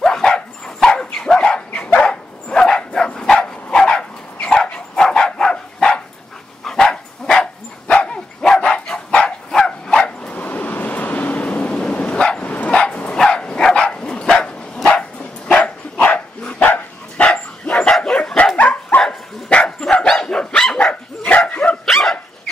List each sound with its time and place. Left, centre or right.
0.0 s dog: centre
7.9 s dog: left
10.3 s vehicle: left
12.4 s dog: left
18.9 s dog: left
19.5 s dog: left
19.9 s dog: centre
21.5 s dog: left
21.8 s dog: centre